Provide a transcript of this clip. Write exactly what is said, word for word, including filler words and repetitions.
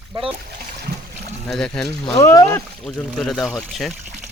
এই দেখেন, মাছগুলো ওজন করে দেওয়া হচ্ছে।